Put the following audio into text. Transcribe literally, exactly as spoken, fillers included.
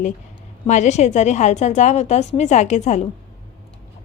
माझ्या शेजारी हालचाल जाणवताच मी जागे झालो.